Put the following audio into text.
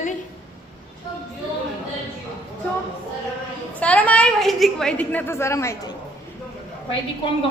શું શરમ આવી? વૈદિક, વૈદિક ને તો શરમ આવી જાય. વૈદિક કોમ.